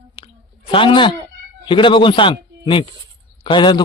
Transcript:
सांग ना, इकडे बघून सांग नीट, काय झालं?